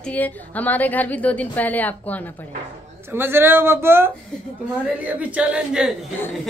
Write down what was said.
हमारे घर भी 2 दिन पहले आपको आना पड़ेगा। समझ रहे हो बब्बू, तुम्हारे लिए भी चैलेंज है।